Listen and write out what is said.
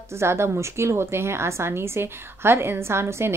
ज़्यादा मुश्किल होते हैं, आसानी से हर इंसान उसे।